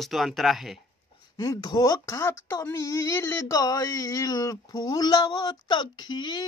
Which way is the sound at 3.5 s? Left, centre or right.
Left.